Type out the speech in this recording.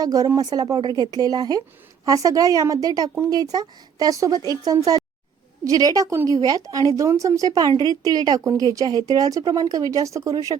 गरम मसाला पावडर घेतलेला आहे. हा सगळा यामध्ये टाकून घ्यायचा. त्यासोबत 1 चमचा जिरे टाकून घेऊयात आणि 2 चमचे पांढरी तीळ टाकून घ्यायचे आहे. तिळाचं प्रमाण कमी जास्त करू शकता.